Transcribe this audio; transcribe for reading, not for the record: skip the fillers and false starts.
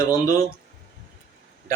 বন্ধু।